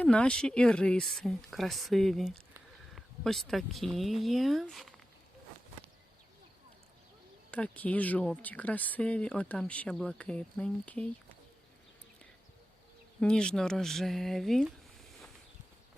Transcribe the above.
Наші іриси красиві. Ось такі є. Такі жовті красиві, отам ще блакитненький. Ніжно-рожеві.